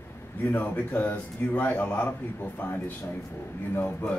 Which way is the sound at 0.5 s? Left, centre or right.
Left.